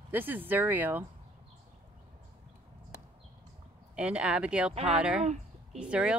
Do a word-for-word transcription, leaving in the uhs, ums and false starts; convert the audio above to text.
This is Zuriel and Abigail Potter. Zuriel.